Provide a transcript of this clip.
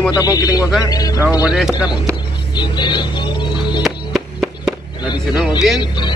Mismo tapón que tengo acá, vamos a poner este tapón. La presionamos bien.